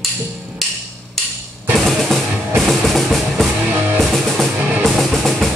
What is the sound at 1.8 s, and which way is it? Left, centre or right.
Music, centre.